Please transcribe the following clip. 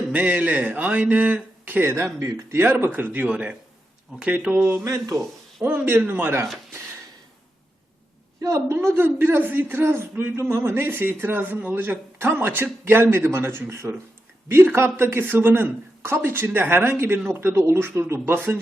ML aynı, K'den büyük. Diyarbakır diyor. Okey to mento. 11 numara. Ya buna da biraz itiraz duydum ama neyse, itirazım olacak. Tam açık gelmedi bana çünkü soru. Bir kaptaki sıvının kap içinde herhangi bir noktada oluşturduğu basıncı